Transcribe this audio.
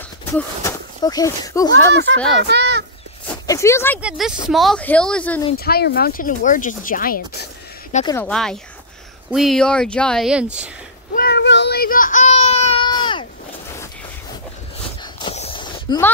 Okay, ooh, I almost fell. It feels like that this small hill is an entire mountain and we're just giants. Not gonna lie. We are giants. We're ruling the earth!